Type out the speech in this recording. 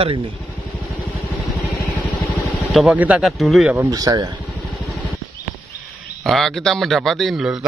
Ini. Coba kita cut dulu ya pemirsa ya. Kita mendapati ini loh.